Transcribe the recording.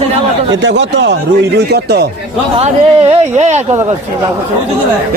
এটা কত রুই? রুই কত? আরে এই এই এক কথা।